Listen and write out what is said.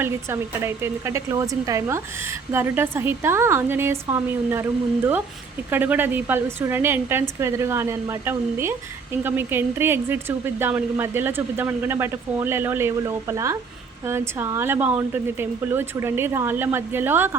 వెలిగించాము ఇక్కడైతే, ఎందుకంటే closing time. గరుడ సహిత ఆంజనేయ స్వామి ఉన్నారు ముందు. ఇక్కడ కూడా దీపాలు చూడండి, ఎంట్రన్స్కి ఎదురుగానే అనమాట ఉంది. ఇంకా మీకు ఎంట్రీ ఎగ్జిట్ చూపిద్దాం మధ్యలో చూపిద్దాం అనుకున్నా, బట్ ఫోన్లలో లేవు లోపల. చాలా బాగుంటుంది టెంపుల్ చూడండి, రాళ్ళ మధ్యలో.